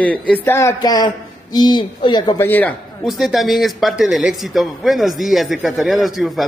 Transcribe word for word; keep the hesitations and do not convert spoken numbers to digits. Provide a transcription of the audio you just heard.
Está acá y, oiga, compañera, usted también es parte del éxito. Buenos días, Ecuatorianos Triunfadores.